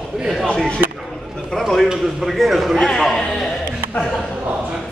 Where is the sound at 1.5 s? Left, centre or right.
Centre.